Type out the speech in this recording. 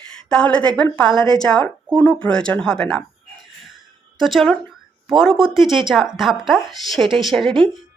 তাহলে দেখবেন পার্লারে যাওয়ার কোনো প্রয়োজন হবে না। তো চলুন পরবর্তী যে ধাপটা সেটাই সেরে নিই।